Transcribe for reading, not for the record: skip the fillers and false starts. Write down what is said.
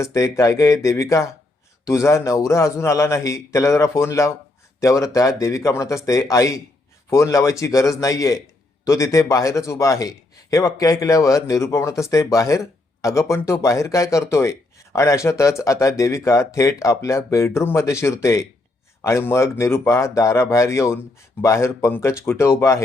असते, काय गे देविका, तुझा नवरा अजून आला नाही, त्याला जरा फोन लाव. त्यावर त्या देविका म्हणत असते, आई, फोन लावायची गरज नाहीये, तो तिथे बाहेरच उभा आहे. हे वाक्य ऐकल्यावर निरूपा म्हणत असते, बाहेर? अगं पण तो बाहेर काय करतोय? आणि अशातच आता देविका थेट आपल्या बेडरूममध्ये शिरते आणि मग निरूपा दाराबाहेर येऊन बाहेर पंकज कुठं उभा आहे?